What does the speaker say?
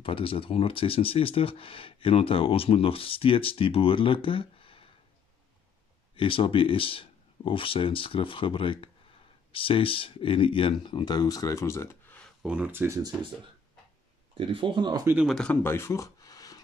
Wat is dit? 166. En onthou, ons moet nog steeds die behoorlike SABS of sy inskrif gebruik. 6 en 1. Onthou hoe skryf ons dit? 166. Okay, die volgende afmeting wat ek gaan byvoeg,